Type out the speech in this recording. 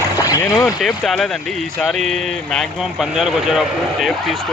నేను టేప్ తేలేదండి ఈసారి. మ్యాక్సిమం పందాలకు వచ్చేటప్పుడు టేప్.